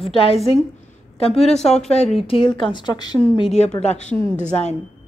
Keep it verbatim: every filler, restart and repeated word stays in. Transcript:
Advertising, computer software, retail, construction, media production, and design.